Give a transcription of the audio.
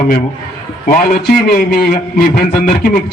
మేము. వాళ్ళు వచ్చి మీ మీ మీ ఫ్రెండ్స్ అందరికీ మీకు.